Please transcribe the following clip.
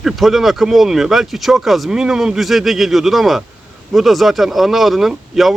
Bir polen akımı olmuyor. Belki çok az, minimum düzeyde geliyordur ama bu da zaten ana arının yavru